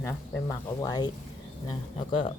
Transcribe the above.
นะไปหมักเอาไว้ นะแล้วก็